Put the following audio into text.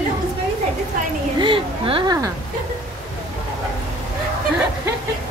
उसमें भी सेटिस्फाई नहीं है। हाँ।